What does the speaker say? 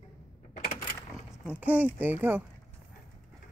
Okay, there you go.